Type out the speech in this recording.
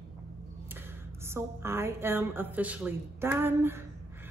So I am officially done.